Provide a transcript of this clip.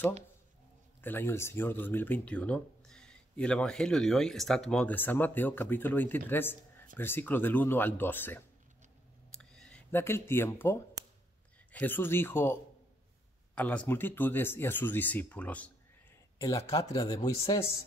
Del año del Señor 2021, y el Evangelio de hoy está tomado de San Mateo, capítulo 23, versículos del 1 al 12. En aquel tiempo, Jesús dijo a las multitudes y a sus discípulos: en la cátedra de Moisés